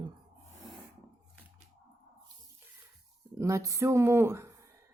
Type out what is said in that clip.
На цьому.